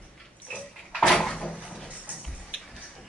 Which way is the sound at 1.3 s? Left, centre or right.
Left.